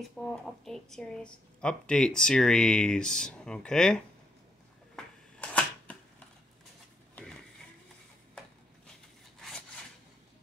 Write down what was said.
Baseball Update Series. Update Series. Okay.